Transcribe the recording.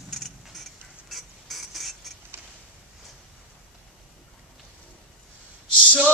So.